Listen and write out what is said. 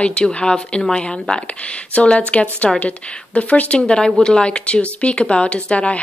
I do have in my handbag. So let's get started. The first thing that I would like to speak about is that I